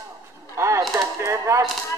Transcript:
อ้าวจบเกมครับ